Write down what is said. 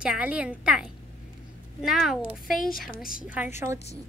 夹链袋。那我非常喜欢收集。